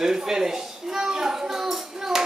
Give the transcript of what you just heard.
Soon finished. No, no, no.